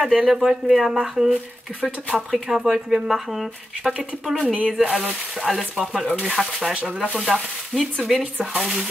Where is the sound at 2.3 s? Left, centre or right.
Centre.